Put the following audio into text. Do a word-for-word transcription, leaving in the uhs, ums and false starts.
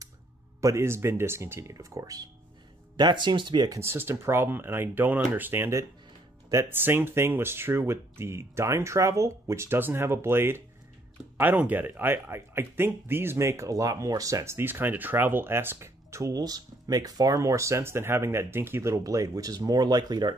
But it has been discontinued, of course. That seems to be a consistent problem, and I don't understand it. That same thing was true with the Dime Travel, which doesn't have a blade. I don't get it. I, I, I think these make a lot more sense. These kind of travel-esque tools make far more sense than having that dinky little blade, which is more likely to,